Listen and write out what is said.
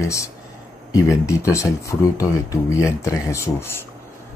Y bendito es el fruto de tu vientre Jesús.